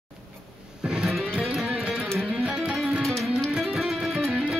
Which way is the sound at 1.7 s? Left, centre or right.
Right.